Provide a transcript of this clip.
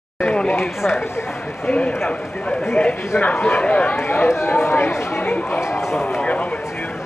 You want to do first? She's in our.